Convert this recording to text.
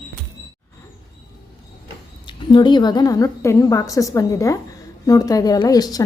ನೋಡಿ, ಇವಾಗ ನಾನು 10 ಬಾಕ್ಸಸ್ ಬಂದಿದೆ. ನೋಡ್ತಾ ಇದ್ದೀರಲ್ಲ ಎಷ್ಟು.